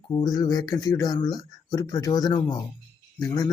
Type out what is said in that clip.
കൂടുതൽ വേക്കൻസി ഇടാനുള്ള ഒരു പ്രചോദനവുമാവും. നിങ്ങൾ തന്നെ.